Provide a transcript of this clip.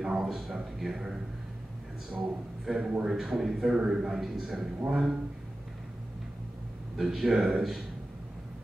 All the stuff together. And so February 23rd, 1971, the judge,